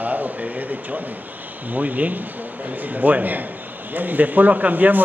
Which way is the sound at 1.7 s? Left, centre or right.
Right.